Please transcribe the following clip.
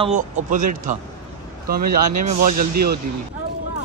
वो अपोजिट था, तो हमें जाने में बहुत जल्दी होती थी।